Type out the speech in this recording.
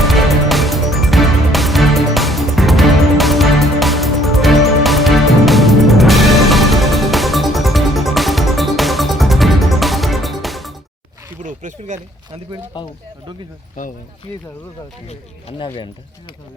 ఇప్పుడు press meet కానీ నందిపేట. అన్నీ అవే అంట.